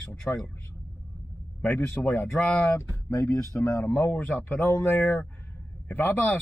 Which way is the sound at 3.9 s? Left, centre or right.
Centre.